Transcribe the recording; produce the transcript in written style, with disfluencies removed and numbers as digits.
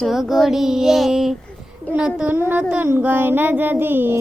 গড়িয়ে, নতুন নতুন গয়না যদি।